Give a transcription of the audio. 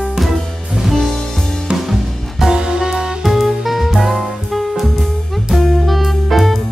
(no speech)